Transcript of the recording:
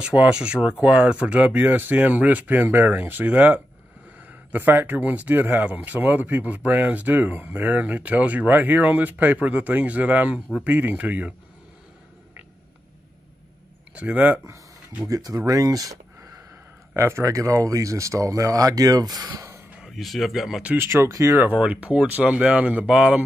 Washers are required for WSM wrist pin bearings. See that? The factory ones did have them. Some other people's brands do. There, and it tells you right here on this paper the things that I'm repeating to you. See that? We'll get to the rings after I get all of these installed. Now you see I've got my two-stroke here. I've already poured some down in the bottom.